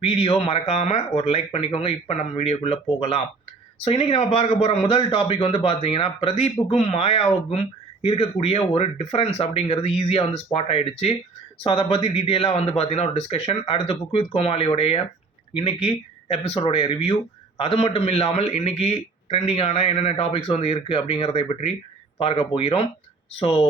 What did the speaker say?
Video மறக்காமல் ஒரு like பண்ணிக்கோங்க. இப்போ நம்ம வீடியோக்குள்ளே போகலாம். ஸோ இன்றைக்கி நம்ம பார்க்க போகிற முதல் டாபிக் வந்து பார்த்தீங்கன்னா, பிரதீப்புக்கும் மாயாவுக்கும் இருக்கக்கூடிய ஒரு டிஃப்ரென்ஸ் அப்படிங்கிறது ஈஸியாக வந்து ஸ்பாட் ஆகிடுச்சு. ஸோ அதை பற்றி டீட்டெயிலாக வந்து பார்த்தீங்கன்னா ஒரு டிஸ்கஷன். அடுத்து குக் வித் கோமாளியோடைய இன்னைக்கு எபிசோடோடைய ரிவ்யூ. அது மட்டும் இல்லாமல் இன்னைக்கு ட்ரெண்டிங்கான என்னென்ன டாபிக்ஸ் வந்து இருக்குது அப்படிங்கிறதை பற்றி பார்க்க போகிறோம். ஸோ.